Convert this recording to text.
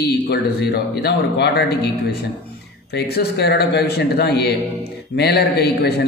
Equal to 0. இதுதான் ஒரு quadratic equation. இப்போ எக்ஸ் ஸ்கொயரோட கோஎஃபிஷியன்ட் தான் ஏ. மேலே இருக்க ஈக்குவேஷன்.